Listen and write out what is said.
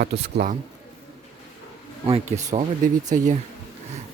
Багато скла. Ой, які сови, дивіться, є.